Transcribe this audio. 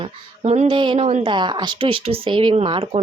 ಮುಂದೆ ಏನೋ ಒಂದು ಅಷ್ಟು ಇಷ್ಟು ಸೇವಿಂಗ್ ಮಾಡ್ಕೊಂಡು.